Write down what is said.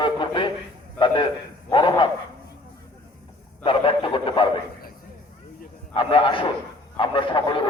করবে, তাদের মনোভাব তারা ব্যক্ত করতে পারবে। আমরা আসুন, আমরা সকলে।